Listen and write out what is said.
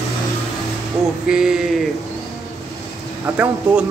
Porque até um torno.